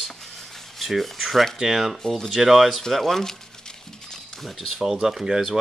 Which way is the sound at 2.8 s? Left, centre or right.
Centre.